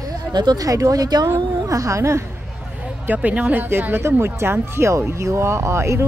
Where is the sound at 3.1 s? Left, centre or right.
Right.